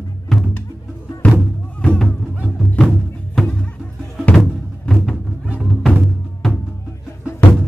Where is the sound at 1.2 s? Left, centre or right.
Left.